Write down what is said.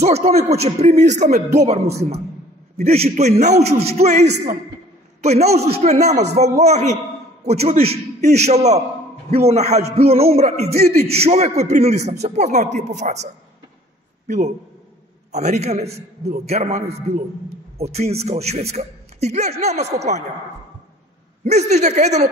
Зошто оној кој ќе прими ислам е добар муслиман? Бидејќи тој научил што е ислам. Тој научил што е намаз. Валлахи, кој ќе одиш, иншаллах, било на хаџ, било на умра, и види човек кој примил ислам. Се познава тие по фаца. Било американец, било германец, било од Финска, од Шведска. И гледаш намаз кој клања. Мислиш дека еден од